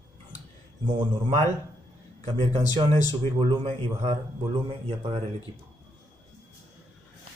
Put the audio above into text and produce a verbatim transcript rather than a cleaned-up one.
El modo normal, cambiar canciones, subir volumen y bajar volumen y apagar el equipo.